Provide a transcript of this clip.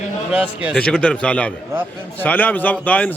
Rast gelsin. Teşekkür ederim Salih abi. Rabbim Salih abi daha yeni.